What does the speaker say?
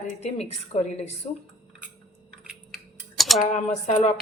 રીતે મિક્સ કરી લઈશું. આ મસાલો.